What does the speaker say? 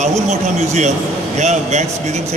याहून मोठा म्युझियम ह्या वॅक्स म्युझियमसाठी.